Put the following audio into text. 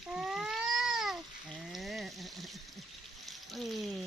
Ôi.